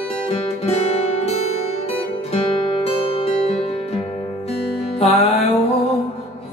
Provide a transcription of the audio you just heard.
I